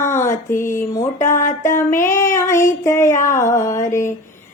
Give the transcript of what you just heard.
થી મોટા તમે અહીં થયા રે.